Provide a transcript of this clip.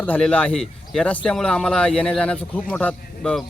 झालेला आहे. या रस्त्यामुळे आम्हाला येण्या जाण्याचा खूप मोठा.